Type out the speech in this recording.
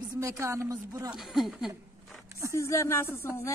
Bizim mekanımız bura. Sizler nasılsınız?